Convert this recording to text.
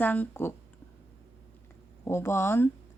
해장국. 5번.